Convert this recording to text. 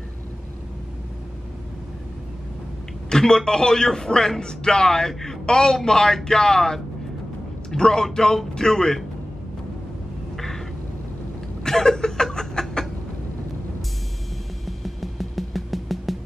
But all your friends die. Oh my God. Bro, don't do it.